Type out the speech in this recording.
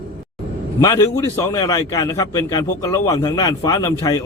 มาถึงคู่ที่ 2 ในรายการนะครับ เป็นการพบกันระหว่างทางด้านฟ้านำชัย